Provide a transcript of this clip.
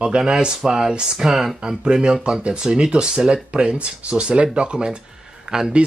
Organize file, scan, and premium content. So you need to select print. So select document, and this